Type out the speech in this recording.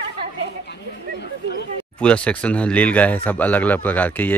पूरा सेक्शन है, लील गाय है, सब अलग अलग प्रकार के। ये।